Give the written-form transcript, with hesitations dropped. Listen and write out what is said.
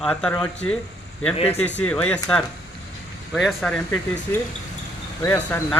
అతను వచ్చి MPTC YSR MPTC YSR.